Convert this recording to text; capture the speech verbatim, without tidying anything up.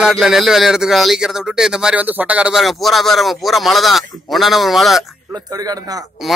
நாட்டுல நெல் விளையறதுக்கு அழிக்கிறத விட்டுட்டு இந்த மாதிரி வந்து சொட்டக்காடு பாருங்க. பூரா பாருங்க, பூரா மழை தான். ஒன்னா நம்ம மழை. தொடுகாடு தான்.